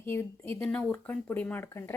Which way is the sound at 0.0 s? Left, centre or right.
Left.